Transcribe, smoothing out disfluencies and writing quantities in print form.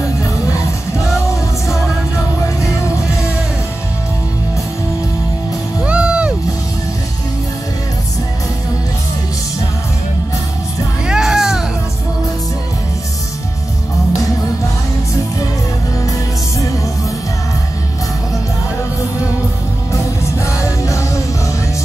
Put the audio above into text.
No one's gonna know where you've been. Woo! Licking your lips and your lipstick shine. Yeah! Ask for a taste. Are we lying together in a silver line? By the light of the moon, no, there's not another moment.